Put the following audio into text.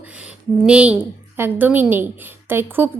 নেই, একদমই নেই। তাই খুব।